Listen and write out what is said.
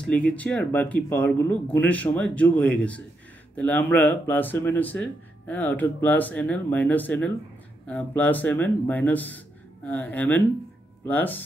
লিখেছি, আর বাকি পাওয়ারগুলো গুণের সময় যোগ হয়ে গেছে। তাহলে আমরা প্লাসে মাইনাসে, হ্যাঁ, অর্থাৎ plus NL minus NL, plus MN minus MN, plus।